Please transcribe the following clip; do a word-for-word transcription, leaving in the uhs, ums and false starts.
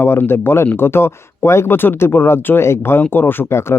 নবারুণ দেব বলেন, গত কয়েক বছর ত্রিপুরা রাজ্য এক ভয়ঙ্কর অসুখে আক্রান্ত।